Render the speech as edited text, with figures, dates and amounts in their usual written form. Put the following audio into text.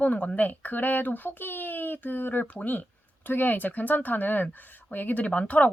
해보는 건데 그래도 후기들을 보니 되게 이제 괜찮다는 얘기들이 많더라고요.